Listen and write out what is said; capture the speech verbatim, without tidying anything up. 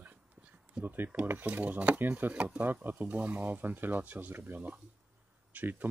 Do tej pory to było zamknięte, to tak, a tu była mała wentylacja zrobiona. Czyli tu